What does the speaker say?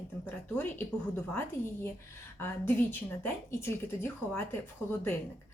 Температурі і погодувати її двічі на день і тільки тоді ховати в холодильник.